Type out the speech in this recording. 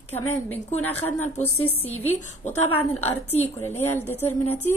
كمان بنكون اخدنا ال possessivi، وطبعا ال articoli اللي هي ال determinativi.